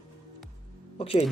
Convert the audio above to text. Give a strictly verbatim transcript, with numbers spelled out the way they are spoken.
Okey.